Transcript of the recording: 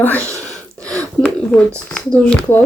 Ну, вот, це дуже класно.